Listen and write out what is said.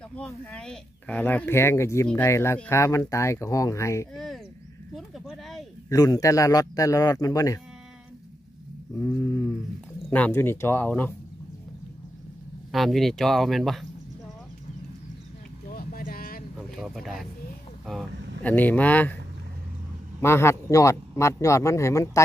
ก็ฮ้องไห้ ขาละแพงก็ยิ้มได้ ราคามันตายก็ฮ้องไห้ เออ ทุนก็บ่ได้ ลุ้นแต่ละล็อตแต่ละล็อตมันบ่เนี่ย แม่น น้ำอยู่นี่เจาะเอาเนาะ น้ำอยู่นี่เจาะเอาแม่นบ่ เจาะ น้ำเจาะบาดาล น้ำเจาะบาดาล อ๋อ อันนี้มาหัดยอด มัดยอดมันให้มันไต